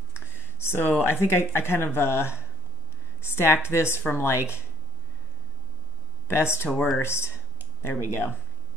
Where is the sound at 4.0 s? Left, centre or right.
Left.